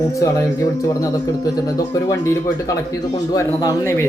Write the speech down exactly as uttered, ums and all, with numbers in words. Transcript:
Fruits കടയിലേക്ക് വിളിച്ച് പറഞ്ഞ് അതൊക്കെ എടുത്ത് വെച്ചിട്ടുണ്ട്. ഇതൊക്കെ ഒരു വണ്ടിയിൽ പോയിട്ട് കളക്ട് ചെയ്ത് കൊണ്ടുവരുന്നതാണ് നിവേദ്യം.